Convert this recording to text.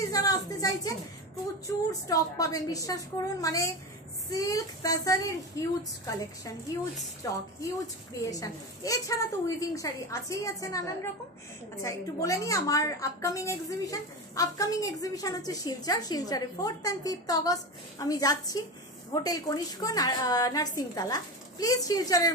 যারা আসতে চাইছেন, প্রচুর স্টক পাবেন, বিশ্বাস করুন। মানে silk তাসারের huge collection, huge stock, huge creation. এছাড়া তো উইভিং শাড়ি আছেই আছে নানান রকম। আচ্ছা, একটু বলে নিই আমার আপকামিং এক্সিবিশন হচ্ছে Silchar. শিলচরে 4th and 5th August আমি যাচ্ছি, হোটেল কনিষ্ক, নার্সিংতলা। প্লিজ শিলচরের।